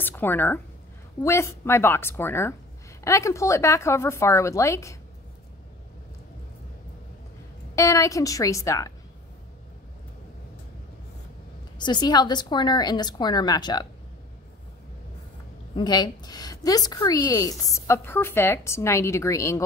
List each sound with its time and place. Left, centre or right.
0.0 s a woman's voice: centre
7.7 s a woman's voice: centre
11.8 s a woman's voice: centre
15.7 s a woman's voice: centre